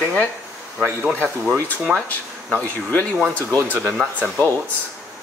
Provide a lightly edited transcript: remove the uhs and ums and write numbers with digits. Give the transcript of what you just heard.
It, right? You don't have to worry too much. Now, if you really want to go into the nuts and bolts,